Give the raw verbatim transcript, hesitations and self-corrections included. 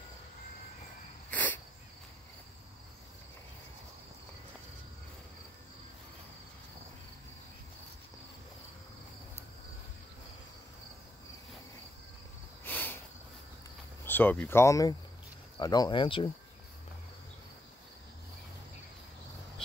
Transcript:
So if you call me, I don't answer.